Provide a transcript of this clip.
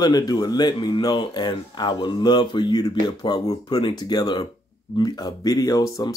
To do it, let me know, and I would love for you to be a part. We're putting together a video, some